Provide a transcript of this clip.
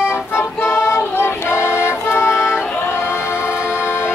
Okolo javora.